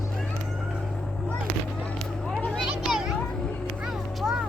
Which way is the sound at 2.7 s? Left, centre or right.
Centre.